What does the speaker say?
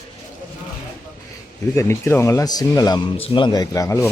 இதுக்கு நிற்கிறவங்கெல்லாம் சிங்களம் கேட்குறாங்க.